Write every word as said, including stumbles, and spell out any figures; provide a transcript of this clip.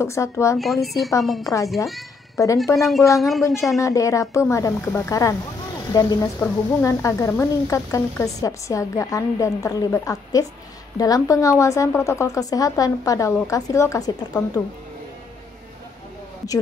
Satuan Polisi Pamong Praja, Badan Penanggulangan Bencana Daerah Pemadam Kebakaran, dan Dinas Perhubungan agar meningkatkan kesiapsiagaan dan terlibat aktif dalam pengawasan protokol kesehatan pada lokasi-lokasi tertentu.